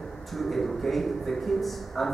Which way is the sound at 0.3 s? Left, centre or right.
Centre.